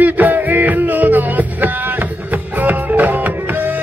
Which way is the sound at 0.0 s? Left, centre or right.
Right.